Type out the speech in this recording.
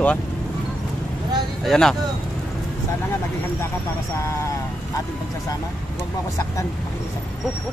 Ah. Ayan na. Sana nga maging handa ka para sa ating pagsasama. Huwag mo ako saktan, pakiusap.